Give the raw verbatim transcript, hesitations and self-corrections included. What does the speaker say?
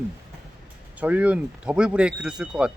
전륜 더블 브레이크를 쓸 것 같아요.